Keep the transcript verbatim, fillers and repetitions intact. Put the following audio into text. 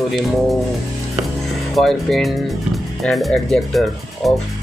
Remove fire pin and ejector of.